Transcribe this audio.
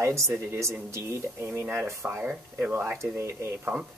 That it is indeed aiming at a fire, it will activate a pump.